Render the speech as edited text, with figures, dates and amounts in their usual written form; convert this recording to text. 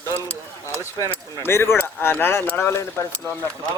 అలసిపోయినట్టున్నాడు. మీరు కూడా నడవలేని పరిస్థితిలో ఉన్నట్టు.